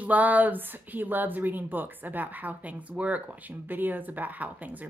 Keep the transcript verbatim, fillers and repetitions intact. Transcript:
Loves, he loves reading books about how things work, watching videos about how things are